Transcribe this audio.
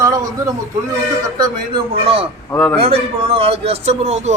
அதனால வந்து நம்ம தொழில் வந்து கரெக்டாக மெயின்டைன் பண்ணணும், மேனேஜ் பண்ணணும். நாளைக்கு கஸ்டமர் வந்து.